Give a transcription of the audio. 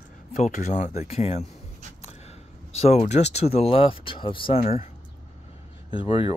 filters on it, they can. So just to the left of center is where your